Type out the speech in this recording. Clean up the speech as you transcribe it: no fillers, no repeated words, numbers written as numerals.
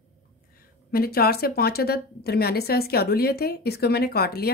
मैंने 4 से 5 अदद दरमियाने साइज़ के आलू लिए थे, इसको मैंने काट लिया।